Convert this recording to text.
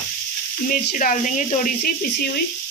मिर्च डाल देंगे थोड़ी सी पिसी हुई।